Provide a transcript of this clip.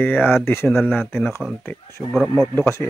Additional natin na kaunti. Sobrang mautdo kasi.